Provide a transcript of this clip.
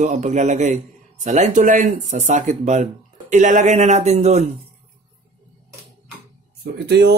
Ang paglalagay sa line to line sa socket bulb. Ilalagay na natin doon. So ito yung